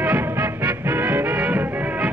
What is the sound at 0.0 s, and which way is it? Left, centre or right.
Music, right.